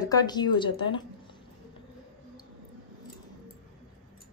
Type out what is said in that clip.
का घी हो जाता है ना।